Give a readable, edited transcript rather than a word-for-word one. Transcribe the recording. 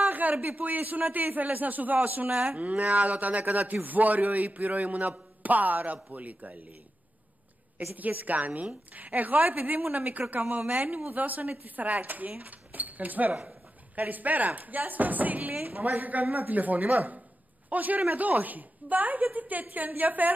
Άγαρμπη που ήσουνα, τι ήθελες να σου δώσουνε; Ναι, αλλά όταν έκανα τη Βόρειο Ήπειρο ήμουνα πάρα πολύ καλή. Εσύ τι είχες κάνει; Εγώ, επειδή ήμουνα μικροκαμωμένη, μου δώσανε τη Θράκη. Καλησπέρα. Καλησπέρα. Γεια σου, Βασίλη. Μαμά, είχε κανένα τηλεφώνημα; Όση ώρα είμαι εδώ, όχι. Μπα, γιατί τέτοιο ενδιαφέρον.